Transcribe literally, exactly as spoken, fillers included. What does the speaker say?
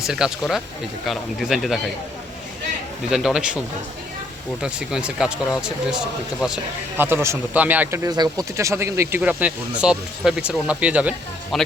কাজ করা। এই যে কার ডিজাইনটা দেখাই, ডিজাইনটা অনেক সুন্দর, পুরোটা সিকোয়েন্সের কাজ করা আছে, ড্রেস দেখতে পাচ্ছেন, হাতাটা সুন্দর। তো আমি আরেকটা ড্রেস দেখো, প্রত্যেকটার সাথে কিন্তু একটি করে আপনি সফট ফ্যাব্রিক্সের ওড়না পেয়ে যাবেন। অনেক।